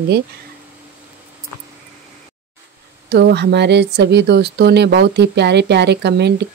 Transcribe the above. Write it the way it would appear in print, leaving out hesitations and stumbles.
तो हमारे सभी दोस्तों ने बहुत ही प्यारे प्यारे कमेंट।